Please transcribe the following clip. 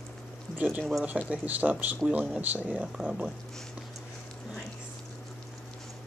Judging by the fact that he stopped squealing, I'd say yeah, probably. Nice.